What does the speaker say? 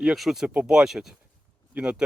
І якщо це побачать і на те.